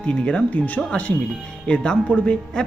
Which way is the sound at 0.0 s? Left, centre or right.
Centre.